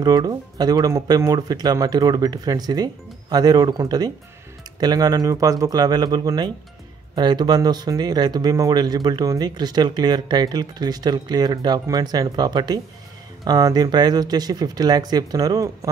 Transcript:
Road, అది కూడా 33 ఫీట్ల మట్టి road bit friends. ఇది అదే రోడ్డుకు ఉంటుంది. తెలంగాణ న్యూ పాస్బుక్లు అవైలబుల్గా ఉన్నాయి. రైతు బంధు వస్తుంది, రైతు బీమా కూడా ఎలిజిబిలిటీ ఉంది. Crystal clear title, crystal clear documents and property. దీని ప్రైస్ వచ్చేసి 50 lakhs చెప్తున్నారు.